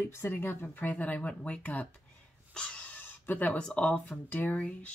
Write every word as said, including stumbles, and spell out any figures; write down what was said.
Sitting up and pray that I wouldn't wake up. But that was all from dairy.